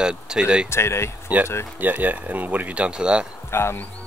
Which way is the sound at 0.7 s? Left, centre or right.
Left.